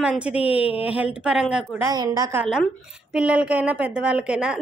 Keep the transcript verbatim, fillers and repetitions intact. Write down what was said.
మంచిది హెల్త్ పరంగా కూడా ఎండాకాలం, పిల్లలకైనా పెద్దవాళ్ళకైనా.